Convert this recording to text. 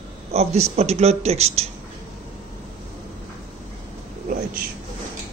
of this particular text, right?